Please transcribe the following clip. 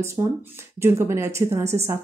Spoon, जिनको मैंने अच्छी तरह से साफ।